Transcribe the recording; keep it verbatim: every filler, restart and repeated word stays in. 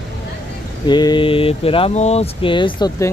Eh, esperamos que esto tenga